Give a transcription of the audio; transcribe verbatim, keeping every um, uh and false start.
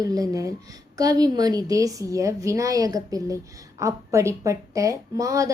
உள்ளனர் கவிமணி தேசிக விநாயகப் பிள்ளை. அப்படிப்பட்ட மாத.